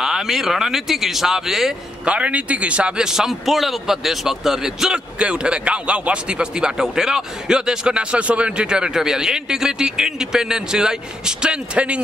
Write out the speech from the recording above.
हामी रणनीतिक हिसाबले, कार्यनीतिक हिसाबले सम्पूर्ण रूपमा देशभक्तहरूले जुरुक्कै उठेर गाउँ गाउँ बस्ती बस्तीबाट उठेर यो देशको national sovereignty, territorial integrity, इन्डिपेन्डेन्सीलाई strengthening.